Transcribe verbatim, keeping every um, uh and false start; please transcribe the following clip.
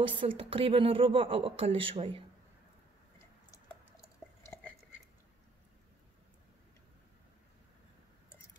أوصل تقريبا الربع أو أقل شوي.